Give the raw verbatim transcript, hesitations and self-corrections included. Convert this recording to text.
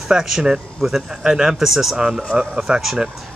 Affectionate, with an, an emphasis on uh, affectionate.